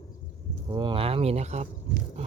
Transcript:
โอ้ งามอยู่นะครับ